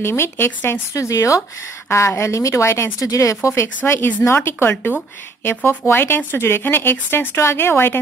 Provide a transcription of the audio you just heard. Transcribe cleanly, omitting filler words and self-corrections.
Limit x tends to 0, limit y tends to 0 f of x y is not equal to f of y tends to 0। এখানে x tends to আগে, Y.